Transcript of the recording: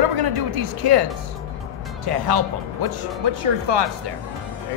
What are we going to do with these kids to help them? What's your thoughts there?